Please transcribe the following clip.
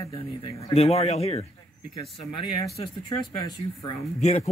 Done anything wrong. Then why are y'all here? Because somebody asked us to trespass you from. Get a